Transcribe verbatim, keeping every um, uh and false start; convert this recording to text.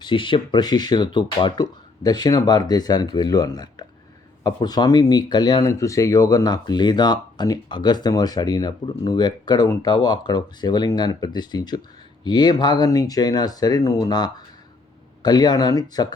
శిష్య ప్రశిష్యులతో పాటు దక్షిణ భారతదేశానికి వెళ్ళు అన్నట్ట. అప్పుడు స్వామి, మీ కళ్యాణం చూసే యోగం నాకు లేదా అని అగస్త్య మహర్షి అడిగినప్పుడు, నువ్వెక్కడ ఉంటావో అక్కడ ఒక శివలింగాన్ని ప్రతిష్ఠించు, ఏ భాగం నుంచి అయినా సరే నువ్వు నా కళ్యాణాన్ని చక్క.